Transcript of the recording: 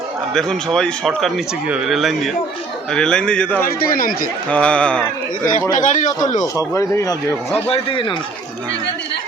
আর দেখুন সবাই শর্টকাট নিচ্ছে কীভাবে রেল লাইন দিয়ে, রেল লাইন দিয়ে যেতে হবে। গাড়ি থেকে নামছে। হ্যাঁ, একটা গাড়ির অত লোক। সব গাড়ি থেকেই নামছে এরকম। সব গাড়ি থেকে নামছে। হ্যাঁ।